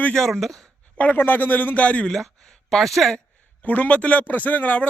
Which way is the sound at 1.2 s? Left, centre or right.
Left.